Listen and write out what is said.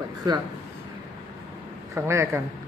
ปิดเครื่อง ครั้งแรกกัน